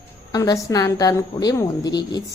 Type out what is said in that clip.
আমরা স্নান টান করে মন্দিরে গেছি।